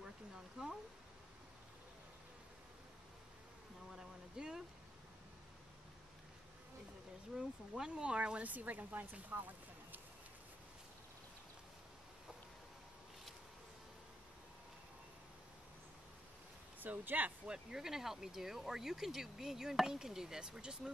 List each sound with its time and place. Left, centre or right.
3.9 s a sound: centre
7.3 s speech: centre
8.5 s speech: right
16.8 s speech: right
17.5 s speech: centre